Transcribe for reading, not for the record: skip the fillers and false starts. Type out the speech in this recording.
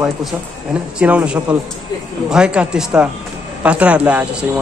भएको छ हैन। चिनाउन सफल भएका त्यस्ता पात्राहरूलाई आज चाहिँ।